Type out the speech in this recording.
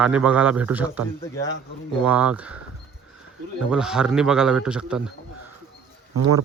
आणि बघायला भेटू शकतात. वाघ, डबल हरणी बघायला भेटू शकतात. मोर.